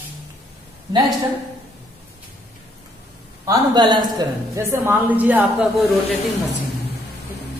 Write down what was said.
Next है unbalanced current. जैसे मान लीजिए आपका कोई रोटेटिंग मशीन है।